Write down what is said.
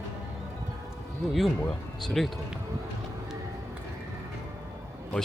이건 뭐야? 쓰레기통.